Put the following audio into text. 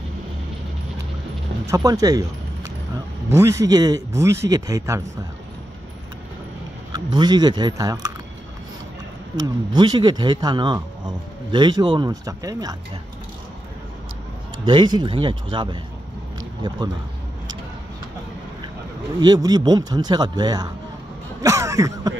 첫 번째 이유, 무의식의 데이터를 써요. 무의식의 데이터요. 무의식의 데이터는 뇌의식하고는 진짜 게임이 안 돼. 뇌의식이 굉장히 조잡해. 이게 보면. 이게 우리 몸 전체가 뇌야.